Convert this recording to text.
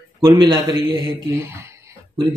कुल मिलाकर ये है कि पूरी।